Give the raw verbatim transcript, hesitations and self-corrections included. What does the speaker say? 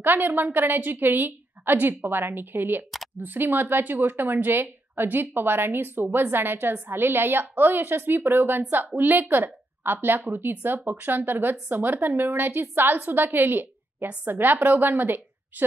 निर्माण करण्याची खेळी अजित पवारांनी खेळली आहे. दुसरी महत्त्वाची गोष्ट म्हणजे अजित पवारांनी सोबत जाण्याच्या झालेल्या या अयशस्वी प्रयोगांचा उल्लेख करत आपल्या कृतीचं पक्षांतर्गत समर्थन मिळवण्याची चाल सुद्धा खेळली आहे. या सगळ्या प्रयोगांमध्ये.